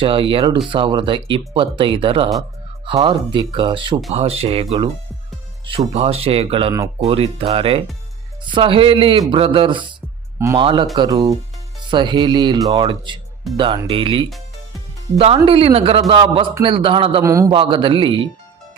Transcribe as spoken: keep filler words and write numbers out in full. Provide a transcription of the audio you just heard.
ಎರಡು ಸಾವಿರದ ಇಪ್ಪತ್ತೈದರ ಹಾರ್ದಿಕ ಶುಭಾಶಯಗಳು. ಶುಭಾಶಯಗಳನ್ನು ಕೋರಿದ್ದಾರೆ ಸಹೇಲಿ ಬ್ರದರ್ಸ್, ಮಾಲಕರು, ಸಹೇಲಿ ಲಾಡ್ಜ್, ದಾಂಡೇಲಿ. ದಾಂಡೇಲಿ ನಗರದ ಬಸ್ ನಿಲ್ದಾಣದ ಮುಂಭಾಗದಲ್ಲಿ.